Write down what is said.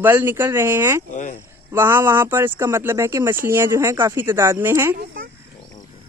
बल निकल रहे हैं वहाँ वहाँ पर इसका मतलब है कि मछलियाँ जो हैं काफ़ी तादाद में हैं।